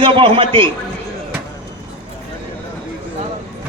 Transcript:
బహుమతి.